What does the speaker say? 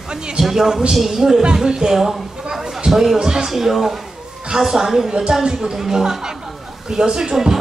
저기요, 혹시 이 노래 부를 때요, 저희요 사실요 가수 아니고 엿장수거든요. 그 엿을 좀.